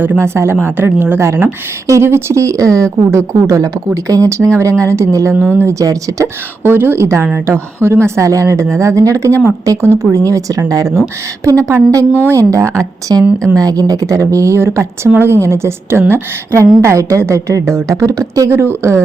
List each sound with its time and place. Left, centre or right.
0.2 s a woman's voice: right
5.8 s speech: right
6.2 s a woman's voice: right
12.1 s a woman's voice: right
12.5 s speech: right
13.6 s a woman's voice: right
18.8 s a woman's voice: right